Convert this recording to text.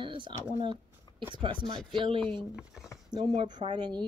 I want to express my feeling. No more pride and